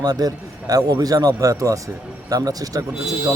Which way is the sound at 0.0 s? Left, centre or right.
Right.